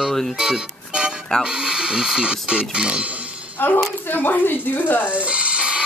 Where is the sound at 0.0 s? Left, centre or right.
Centre.